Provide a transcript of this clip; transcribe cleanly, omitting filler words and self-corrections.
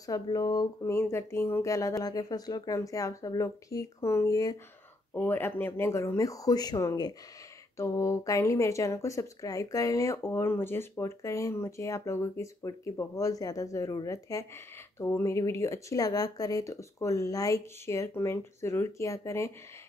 सब लोग? उम्मीद करती हूँ कि अल्लाह ताला के फ़ज़ल करम से आप सब लोग ठीक होंगे और अपने अपने घरों में खुश होंगे। तो काइंडली मेरे चैनल को सब्सक्राइब कर लें और मुझे सपोर्ट करें। मुझे आप लोगों की सपोर्ट की बहुत ज़्यादा ज़रूरत है। तो मेरी वीडियो अच्छी लगा करे तो उसको like, share, comment ज़रूर किया करें।